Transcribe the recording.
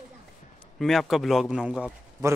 मैं आपका ब्लॉग बनाऊंगा। आप।